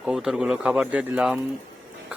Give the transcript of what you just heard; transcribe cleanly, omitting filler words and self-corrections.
কবুতরগুলো খাবার দিয়ে দিলাম।